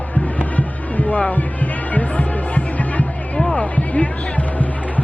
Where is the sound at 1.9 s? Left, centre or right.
Left.